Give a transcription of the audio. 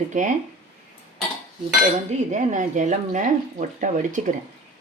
இருக்கேன். இப்போ வந்து இதை நான் ஜலம்னு ஒட்டை வடிச்சுக்கிறேன்.